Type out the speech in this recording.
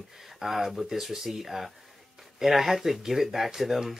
with this receipt. And I had to give it back to them.